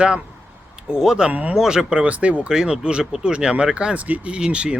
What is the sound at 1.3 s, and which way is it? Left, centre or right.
Speech, right.